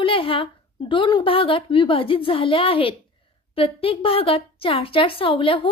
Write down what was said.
ह्या दोन भागात विभाजित झाल्या आहेत. प्रत्येक भागात चार चार सावल्या.